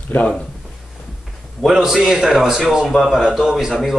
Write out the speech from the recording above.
Grabando. Bueno, sí, esta grabación va para todos mis amigos.